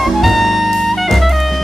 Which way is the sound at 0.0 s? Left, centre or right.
Centre.